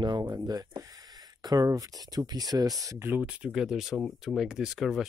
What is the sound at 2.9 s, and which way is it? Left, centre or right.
Speech, right.